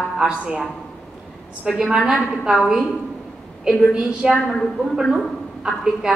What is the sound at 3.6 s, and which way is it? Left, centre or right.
Speech, centre.